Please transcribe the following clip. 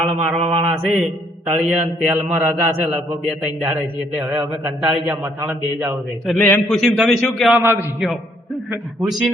મારવા વાળા છે, તળિયે અને તેલમાં રજા છે લગભગ 2-3 દાડે છે, એટલે હવે અમે કંટાળી ગયા, મથાણે બે જાવ છે. એટલે એમ ખુશી તમે શું કહેવા માંગો છો? ખુશી.